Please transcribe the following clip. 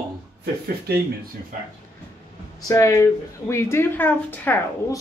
15 minutes, in fact. So we do have towels.